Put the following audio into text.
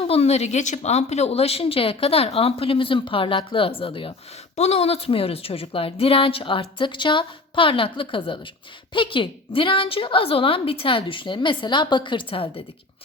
Bunları geçip ampule ulaşıncaya kadar ampulümüzün parlaklığı azalıyor. Bunu unutmuyoruz çocuklar. Direnç arttıkça parlaklık azalır. Peki direnci az olan bir tel düşünelim. Mesela bakır tel dedik.